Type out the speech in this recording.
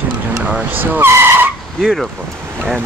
Washington are so beautiful and